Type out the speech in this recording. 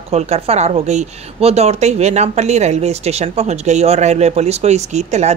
खोलकर फरार हो गई। वो दौड़ते हुए नामपल्ली रेलवे स्टेशन पहुंच गई और रेलवे पुलिस को इसकी इत्तला।